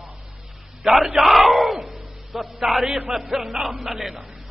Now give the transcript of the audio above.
डर जाऊं तो तारीख में फिर नाम न लेना।